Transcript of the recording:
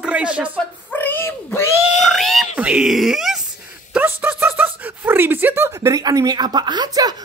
Gracious. Dapat freebies. Freebies? Terus, freebiesnya tuh dari anime apa aja?